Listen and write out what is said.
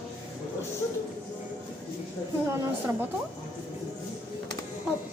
Ну, оно сработало? Оп.